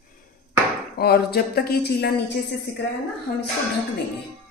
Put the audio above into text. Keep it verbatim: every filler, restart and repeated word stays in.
और जब तक ये चीला नीचे से सिक रहा है ना, हम इसको ढक देंगे।